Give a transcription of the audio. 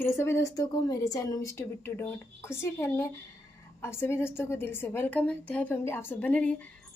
मेरे सभी दोस्तों को मेरे channel mister Bittu dot Khushi fan में आप सभी दोस्तों को दिल से welcome है। तो है फैमिली, आप सब बने रहिए।